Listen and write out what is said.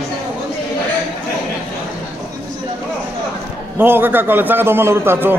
No ka ka ko le cha ka do ma lo ta cho.